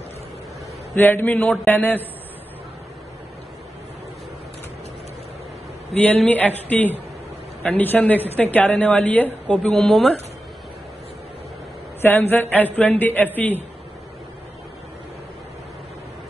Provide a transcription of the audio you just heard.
Redmi Note 10S, Realme XT, condition देख सकते हैं क्या रहने वाली है कॉपी कॉम्बो में। Samsung S20 FE।